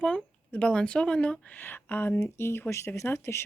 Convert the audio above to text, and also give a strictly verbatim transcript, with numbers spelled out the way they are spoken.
Збалансовано, і хочеться відзначити, що